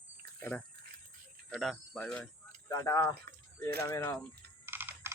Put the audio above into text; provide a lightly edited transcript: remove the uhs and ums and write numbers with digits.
Tata. Tata, bye bye. Tata, এরাম এরাম।